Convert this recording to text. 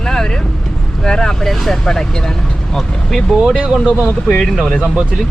അവർ വേറെ ambulance ഏർപ്പാടാക്കിയതാണ്. Okay. അപ്പോൾ ഈ ബോഡി കൊണ്ടുപോകുമ്പോൾ നമുക്ക് പേടിണ്ടാവില്ലേ സംഭവത്തിൽ?